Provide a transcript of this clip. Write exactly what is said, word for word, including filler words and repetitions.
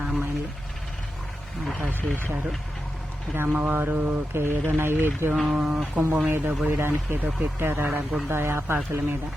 సామాన్లు అంతా చేశారు. ఇది అమ్మవారుకి ఏదో నైవేద్యం, కుంభం ఏదో పోయడానికి ఏదో పెట్టారు ఆడ గుడ్డ యాపాకుల మీద.